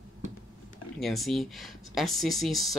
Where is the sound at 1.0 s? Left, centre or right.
Centre.